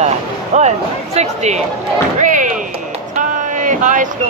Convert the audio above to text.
163 Thai High School.